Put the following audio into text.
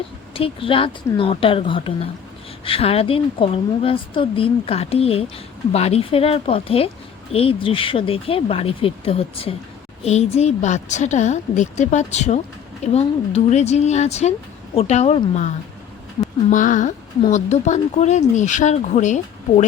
ঠিক রাত 9টার ঘটনা। সারাদিন কর্মব্যস্ত দিন কাটিয়ে বাড়ি ফেরার পথে এই দৃশ্য দেখে বাড়ি ফিরতে হচ্ছে। এই যেই বাচ্চাটা দেখতে পাচ্ছ এবং দূরে যিনি আছেন ওটা ওর মা। মা মদ্যপান করে নেশার ঘোরে পড়ে।